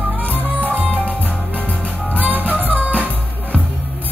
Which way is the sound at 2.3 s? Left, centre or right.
Right.